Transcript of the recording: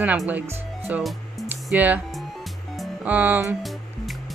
Have legs, so yeah.